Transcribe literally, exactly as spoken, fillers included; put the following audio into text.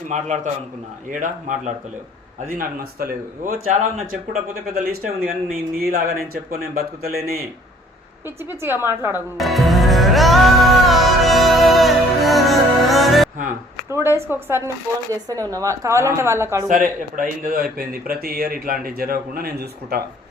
మాట్లాడతావు అనుకున్నా, ఏడా మాట్లాడతలేవు, అది నాకు నచ్చలేదు. ఓ చాలా ఉన్నా చెప్పుకుంటా పోతే పెద్ద లిస్టే ఉంది, కానీ నీ నీలాగా నేను చెప్పుకొని నేను బతుకుతలేనే. పిచ్చి పిచ్చిగా మాట్లాడకు. హా. టూ డేస్కి ఒకసారి నేను ఫోన్ చేస్తూనే ఉన్నా, కావాలంటే వాళ్ళకి అడుగు. సరే, ఇప్పుడు అయిందేదో అయిపోయింది. ప్రతి ఇయర్ ఇట్లాంటివి జరగకుండా నేను చూసుకుంటా.